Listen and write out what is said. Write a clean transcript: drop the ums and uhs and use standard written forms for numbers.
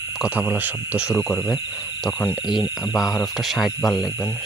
কথা বলার শব্দ শুরু করবে, তখন এই বা হরফটা 60 বার লিখবেন।